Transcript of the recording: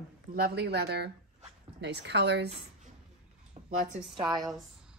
Lovely leather, nice colors, lots of styles.